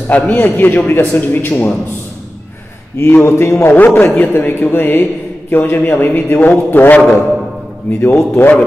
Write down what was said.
A minha guia de obrigação de 21 anos. E eu tenho uma outra guia também que eu ganhei, que é onde a minha mãe me deu a outorga. Me deu a outorga.